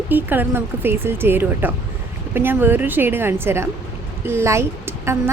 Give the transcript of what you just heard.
ഈ കളർ നമുക്ക് ഫേസിൽ ചേരും കേട്ടോ. ഇപ്പം ഞാൻ വേറൊരു ഷെയ്ഡ് കാണിച്ചു തരാം. ലൈറ്റ്.